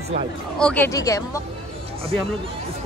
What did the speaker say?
Okay, ठीक है। अभी हम लोग।